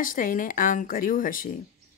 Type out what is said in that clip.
થઈને આમ કર્યું હશે.